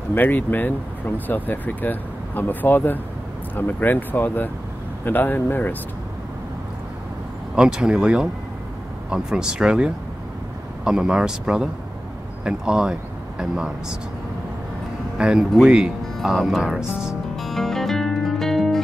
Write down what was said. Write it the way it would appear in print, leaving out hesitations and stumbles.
A married man from South Africa. I'm a father, I'm a grandfather, and I am Marist. I'm Tony Leon. I'm from Australia. I'm a Marist brother, and I am Marist. And we are Marists.